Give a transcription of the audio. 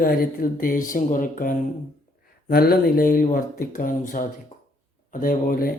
കാര്യത്തിൽ ദേഷ്യം കുറയ്ക്കാനും നല്ല നിലയിൽ വർത്തിക്കാനും സാധിക്കും. അതേപോലെ.